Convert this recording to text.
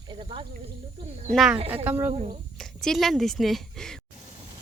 না কামড়াবো, চিল্লান দিস নে।